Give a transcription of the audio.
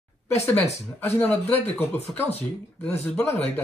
Beste mensen, als je nou naar Drenthe komt op vakantie, dan is het belangrijk dat